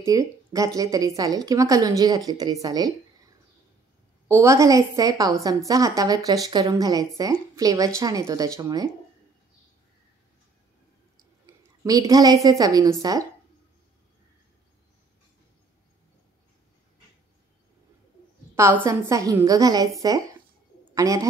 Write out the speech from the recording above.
तीळ घातले तरी चालेल किंवा कलौंजी घातली तरी चालेल. ओवा घालायचा आहे पाव चमचा, हातावर क्रश करून घालायचा आहे, फ्लेवर छान येतो त्याच्यामुळे. मीठ घालायचं आहे चवीनुसार. पाव चमचा हिंग घालायचा आहे आणि आता